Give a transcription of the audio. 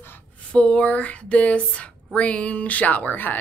for this rain shower head.